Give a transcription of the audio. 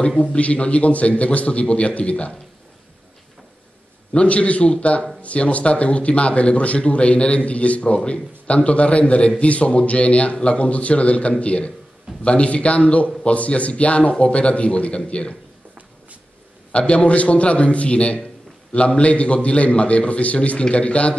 Pubblici non gli consente questo tipo di attività. Non ci risulta siano state ultimate le procedure inerenti agli espropri, tanto da rendere disomogenea la conduzione del cantiere, vanificando qualsiasi piano operativo di cantiere. Abbiamo riscontrato infine l'amletico dilemma dei professionisti incaricati.